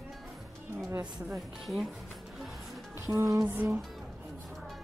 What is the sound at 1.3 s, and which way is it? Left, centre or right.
Speech, centre.